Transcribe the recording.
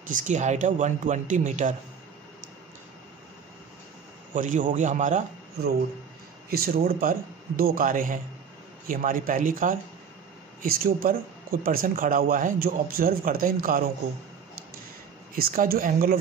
जिसकी हाइट है 120 मीटर। और ये हो गया हमारा रोड। इस रोड पर दो कारें हैं। ये हमारी पहली कार, इसके ऊपर कोई पर्सन खड़ा हुआ है जो ऑब्जर्व करता है इन कारों को। इसका जो एंगल ऑफ